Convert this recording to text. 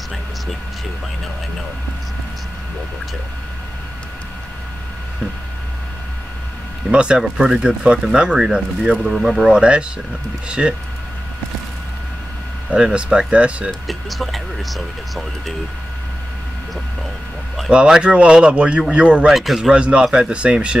Sniper League 2. I know it. It's World War II. You must have a pretty good fucking memory then to be able to remember all that shit. Holy shit. I didn't expect that shit. Dude, this is what every Soviet soldier, dude. Well, actually, well, hold up. Well, you were right, because Reznov had the same shit.